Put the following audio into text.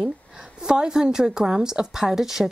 500 grams of powdered sugar,